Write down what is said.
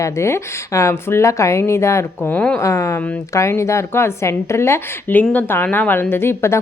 ஃபுல்லாக கழனி தான் இருக்கும். கழனி தான் இருக்கும். அது சென்டரில் லிங்கம் தானாக வளர்ந்தது. இப்போ தான்.